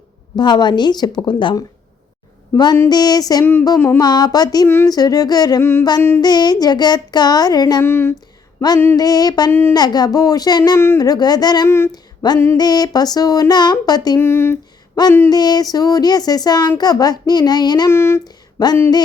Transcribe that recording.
భావాన్ని చెప్పుకుందాం. వందే శంభుముమాపతిం సురగురుం వందే జగత్కారణం వందే పన్నగభూషణం మృగధరం వందే పశూనాం పతిం వందే సూర్యశశాంకవహ్నినయనం వందే.